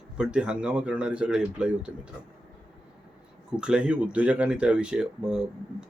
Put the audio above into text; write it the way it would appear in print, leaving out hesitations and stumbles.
पण ते हंगामा करणारे सगळे एम्प्लॉई होते मित्रांनो. कुठल्याही उद्योजकांनी त्याविषयी.